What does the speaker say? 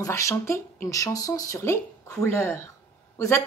On va chanter une chanson sur les couleurs. Vous êtes